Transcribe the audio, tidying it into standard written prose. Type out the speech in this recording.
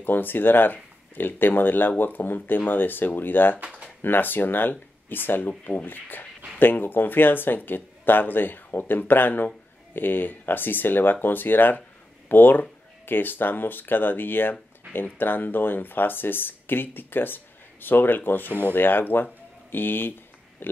Considerar el tema del agua como un tema de seguridad nacional y salud pública. Tengo confianza en que tarde o temprano así se le va a considerar, porque estamos cada día entrando en fases críticas sobre el consumo de agua y